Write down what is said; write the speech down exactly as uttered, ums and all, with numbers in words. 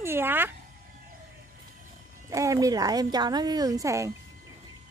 Gì ạ? Để em đi lại em cho nó cái gương sen.